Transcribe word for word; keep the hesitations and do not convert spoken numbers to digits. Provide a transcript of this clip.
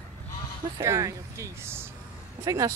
Look at them. Gang of geese. I think that's